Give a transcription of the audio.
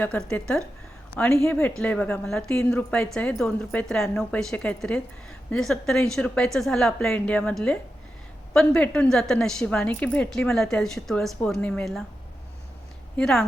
करते तर. आणि हे भेटलं आहे बघा मला 3 रुपयाचं आहे, 2 रुपये 93 पैसे काहीतरी आहेत, म्हणजे 70-80 रुपयाचं झालं आपल्या इंडियामधले. पण भेटून जातं नशिबाने की भेटली मला त्या दिवशी तुळस पौर्णिमेला. ही रांग.